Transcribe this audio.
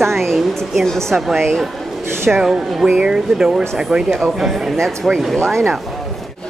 Signs in the subway show where the doors are going to open, and that's where you line up.